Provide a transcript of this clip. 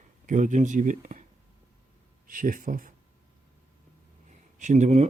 Gördüğünüz gibi şeffaf. Şimdi bunu